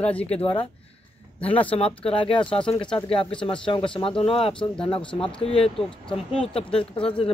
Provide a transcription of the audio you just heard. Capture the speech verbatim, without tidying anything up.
जी के द्वारा धरना समाप्त करा गया। शासन के साथ कि आपकी समस्याओं का समाधान हो, आप धरना को समाप्त करिए। तो संपूर्ण उत्तर प्रदेश के प्रशासन।